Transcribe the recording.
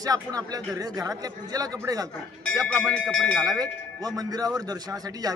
आपण आपल्या घरातल्या पूजेला कपडे घालतो त्याप्रमाणे कपडे घालावेत व मंदिरावर दर्शनासाठी यावे.